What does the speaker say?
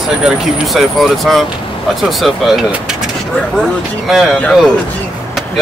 I gotta keep you safe all the time. Watch yourself out here. Man, no.